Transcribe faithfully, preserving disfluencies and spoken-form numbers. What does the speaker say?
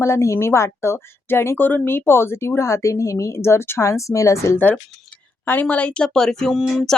मला नेहमी वाटतं, जेणेकरून मी पॉझिटिव्ह राहते नेहमी, जर छान स्मेल असेल तर. आणि मला इथला परफ्यूमचा.